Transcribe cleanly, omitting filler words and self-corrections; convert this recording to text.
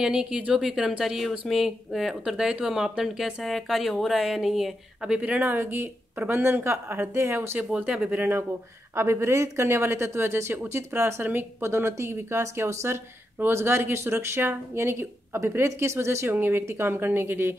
यानी कि जो भी कर्मचारी है उसमें उत्तरदायित्व मापदंड कैसा है, कार्य हो रहा है या नहीं है। अभिप्रेरणा होगी, प्रबंधन का हृदय है उसे बोलते हैं अभिप्रेरणा को। अभिप्रेरित करने वाले तत्व जैसे उचित पारिश्रमिक, पदोन्नति, विकास के अवसर, रोजगार की सुरक्षा, यानी कि अभिप्रेरित किस वजह से होंगे व्यक्ति काम करने के लिए।